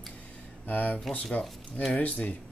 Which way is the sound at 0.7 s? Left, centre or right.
Left.